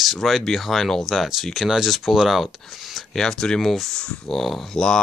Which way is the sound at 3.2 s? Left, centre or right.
Left.